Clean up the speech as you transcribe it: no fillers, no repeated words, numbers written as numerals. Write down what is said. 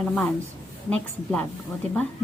Naman, next vlog. O, diba?